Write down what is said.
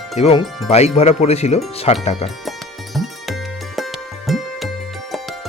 এবং বাইক ভাড়া পড়েছিল 60 টাকা।